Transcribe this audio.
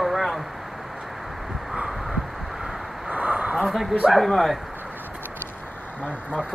Around. I don't think this will be my.